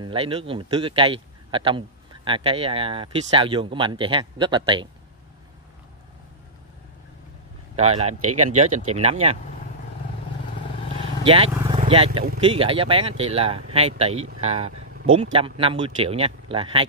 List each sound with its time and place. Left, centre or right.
0.0 s a man's voice: right
7.7 s a man's voice: right
11.2 s a man's voice: right